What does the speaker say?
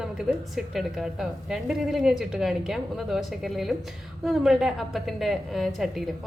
നമുക്കിത് ചുട്ടെടുക്കാം കേട്ടോ. രണ്ട് രീതിയിൽ ഞാൻ ചുട്ട് കാണിക്കാം. ഒന്ന് ദോശക്കല്ലിലും ഒന്ന് നമ്മളുടെ അപ്പത്തിന്റെ ചട്ടിയിലും.